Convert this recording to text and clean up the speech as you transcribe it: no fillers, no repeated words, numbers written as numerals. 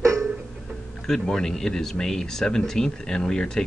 Good morning. It is May 17th, and we are taking